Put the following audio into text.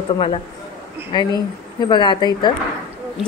होतं मला. आणि हे बघा, आता इथं.